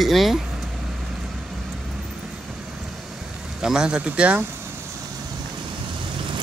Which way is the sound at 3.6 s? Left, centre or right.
Centre.